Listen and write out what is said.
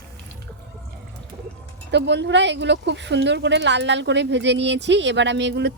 তো বন্ধুরা, এগুলো খুব সুন্দর করে লাল লাল করে ভেজে নিয়েছি। এবার আমি এগুলো